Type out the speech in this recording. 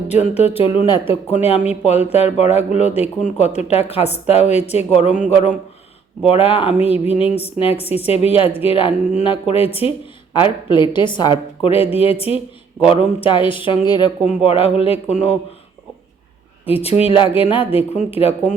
পর্যন্ত চলুন, এতক্ষণে আমি পলতার বড়াগুলো দেখুন কতটা খাস্তা হয়েছে। গরম গরম বড়া আমি ইভিনিং স্ন্যাক্স হিসেবেই আজকে রান্না করেছি আর প্লেটে সার্ভ করে দিয়েছি। গরম চায়ের সঙ্গে এরকম বড়া হলে কোনো কিছুই লাগে না। দেখুন কীরকম।